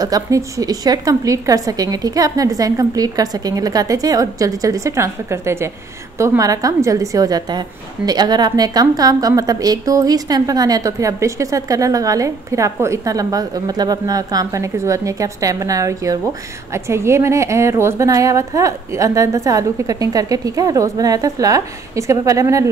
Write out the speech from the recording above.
अपनी shirt complete कर सकेंगे, ठीक है, अपना डिज़ाइन कंप्लीट कर सकेंगे। लगाते जाएँ और जल्दी जल्दी से ट्रांसफ़र करते जाएँ तो हमारा काम जल्दी से हो जाता है। अगर आपने कम काम का मतलब एक दो ही स्टैम्प लगाने हैं तो फिर आप ब्रश के साथ कलर लगा लें, फिर आपको इतना लंबा मतलब अपना काम करने की ज़रूरत नहीं है कि आप स्टैम्प बनाए और ये और वो। अच्छा, ये मैंने रोज़ बनाया हुआ था अंदर अंदर से आलू की कटिंग करके, ठीक है, रोज़ बनाया था फ्लावर। इसके ऊपर पहले मैंने